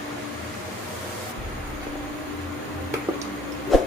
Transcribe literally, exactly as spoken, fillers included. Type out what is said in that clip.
(no speech)